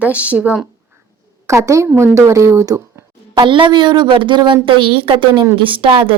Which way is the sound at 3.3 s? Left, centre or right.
Right.